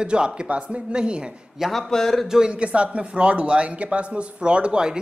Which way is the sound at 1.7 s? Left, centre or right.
Centre.